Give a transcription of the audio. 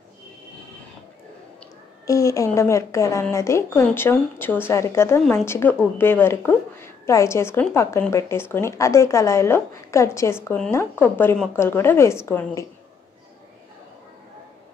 ఈ ఎండుమిరపకాయలు అన్నది కొంచెం చూసారు కదా, మంచిగా ఉబ్బే వరకు ఫ్రై చేసుకుని పక్కన పెట్టేసుకుని అదే కళాయిలో కట్ చేసుకున్న కొబ్బరి ముక్కలు కూడా వేసుకోండి.